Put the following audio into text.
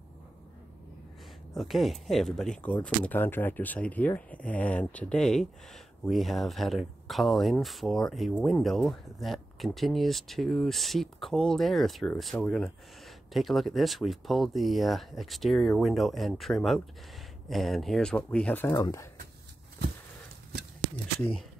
Okay, hey everybody, Gord from the contractor site here, and today we have had a call in for a window that continues to seep cold air through. So we're going to take a look at this. We've pulled the exterior window and trim out, and here's what we have found. You see